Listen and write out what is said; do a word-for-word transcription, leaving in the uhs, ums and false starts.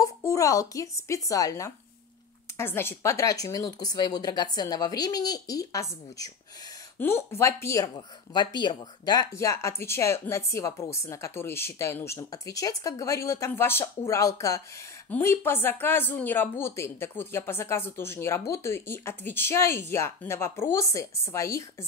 Уралки специально, значит, потрачу минутку своего драгоценного времени и озвучу. Ну, во-первых, во-первых, да, я отвечаю на те вопросы, на которые считаю нужным отвечать, как говорила там ваша Уралка. Мы по заказу не работаем. Так вот, я по заказу тоже не работаю и отвечаю я на вопросы своих